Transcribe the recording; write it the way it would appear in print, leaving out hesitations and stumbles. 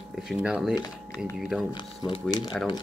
If you're not lit and you don't smoke weed, I don't.